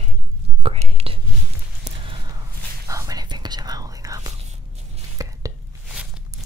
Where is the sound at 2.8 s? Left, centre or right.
Centre.